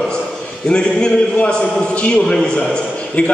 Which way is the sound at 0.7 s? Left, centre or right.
Centre.